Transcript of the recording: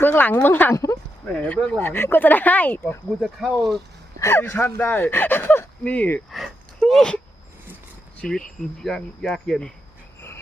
บื้องหลังเบื้องหลัง แหมเบื้องหลัง ก็จะได้ กว่ากูจะเข้า position ได้ นี่ ชีวิตยากยากเย็น